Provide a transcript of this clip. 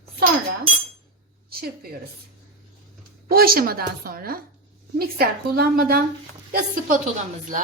Sonra çırpıyoruz. Bu aşamadan sonra mikser kullanmadan ya spatulamızla.